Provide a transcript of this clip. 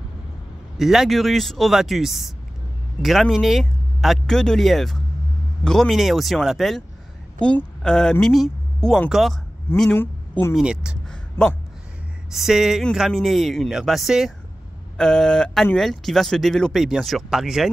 Lagurus ovatus, graminée à queue de lièvre, grominée aussi on l'appelle, ou mimi, ou encore minou ou minette. Bon, c'est une graminée, une herbacée annuelle qui va se développer bien sûr par graines.